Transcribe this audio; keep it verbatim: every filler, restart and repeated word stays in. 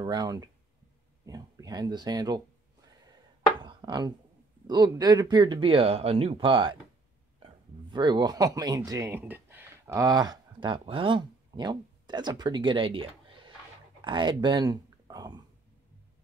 Around, you know, behind this handle. Uh, on, look, it appeared to be a, a new pot, very well maintained. Uh, I thought, well, you know, that's a pretty good idea. I had been um,